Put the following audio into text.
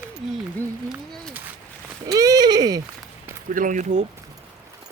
กูจะลง YouTube.